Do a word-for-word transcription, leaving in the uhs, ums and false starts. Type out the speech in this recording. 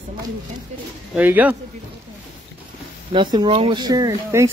Somebody who can't fit it. There you go. Nothing wrong with sharing. Thanks.